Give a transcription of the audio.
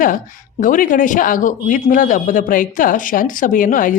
ಗೌರಿ ಗಣೇಶ ಹಾಗೂ ಈದ್ ಮಿಲಾದ್ ಹಬ್ಬದ ಪ್ರಯುಕ್ತ ಶಾಂತಿ ಸಭೆಯನ್ನು ಆಯೋಜಿಸಲಾಯಿತು.